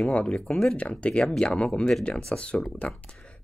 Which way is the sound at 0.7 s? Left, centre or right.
Left.